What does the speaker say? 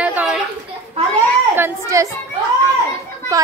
Contest.